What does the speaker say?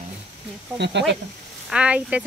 Mira cómo huele. Ay, te